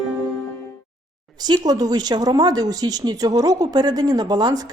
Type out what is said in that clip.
Всі кладовища громади у січні цього року передані на баланс.